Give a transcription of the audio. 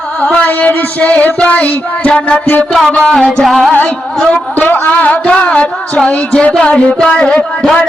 মায়ের সেবাই জান্নাত পাওয়া যায়, দুঃখ আঘাত সই যে বারবার।